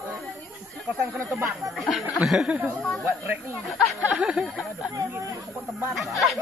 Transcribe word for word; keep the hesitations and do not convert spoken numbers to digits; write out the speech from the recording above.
Kawasan kena tebang. Buat rek ni. Ada ringgit pokok tebang.